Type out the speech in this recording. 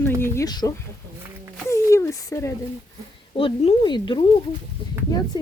Її що? З'їли зсередини. Одну і другу. Я це.